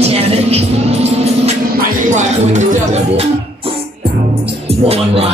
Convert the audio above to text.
Satanic. I ride with the devil. One.